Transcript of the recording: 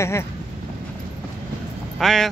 Ayo.